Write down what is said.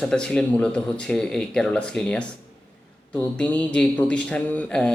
ছিলেন মূলত হচ্ছে এই ক্যারোলাস লিনিয়াস। তো তিনি যে প্রতিষ্ঠান